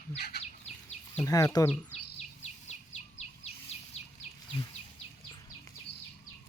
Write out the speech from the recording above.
มันห้าต้น